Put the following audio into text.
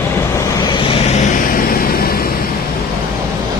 (no speech)